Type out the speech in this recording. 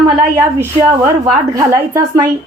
मला या विषयावर वाद घालायचाच नाही.